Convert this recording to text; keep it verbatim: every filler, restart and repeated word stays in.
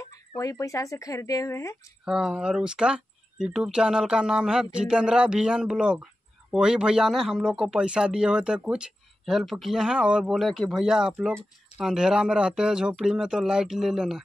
वही पैसा से खरीदे हुए हैं। हाँ, और उसका यूट्यूब चैनल का नाम है जितेंद्र V N blog. वही भैया ने हम लोग को पैसा दिए हुए थे, कुछ हेल्प किए हैं और बोले कि भैया आप लोग अंधेरा में रहते हैं झोपड़ी में तो लाइट ले लेना।